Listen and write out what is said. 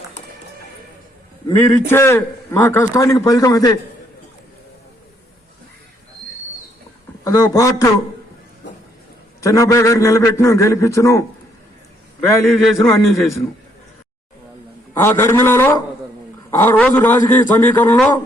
మీరిచ్చే మా కష్టానికి ఫలితం అదే. అదో పార్ట్ చిన్నబ్బాయి గారు నిలబెట్టిన, గెలిపించను, ర్యాలీలు చేసిన, అన్ని చేసిన. ఆ ధర్మిలలో ఆ రోజు రాజకీయ సమీకరణలో.